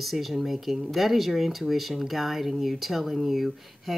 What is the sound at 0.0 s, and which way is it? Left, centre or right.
Speech, centre.